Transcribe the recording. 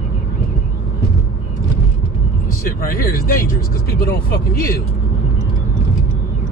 This shit right here is dangerous because people don't fucking yield.